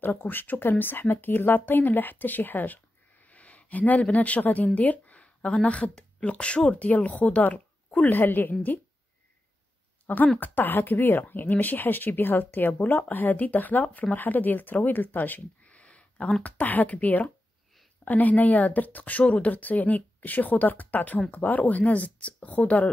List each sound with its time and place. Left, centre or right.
0.0 s a woman's voice: left
10.0 s speech: left